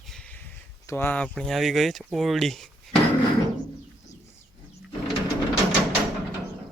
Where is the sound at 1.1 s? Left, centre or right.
Centre.